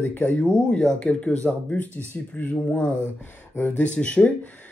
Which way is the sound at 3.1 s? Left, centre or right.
Left.